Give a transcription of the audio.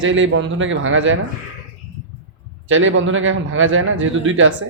চাইলে এই বন্ধনটাকে ভাঙা যায় না, চাইলে এই বন্ধনটাকে এখন ভাঙা যায় না, যেহেতু দুইটা আছে।